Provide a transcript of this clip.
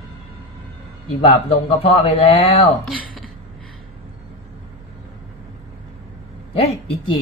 อีบาปลงกระเพาะไปแล้ว เอ๊ะอิจิ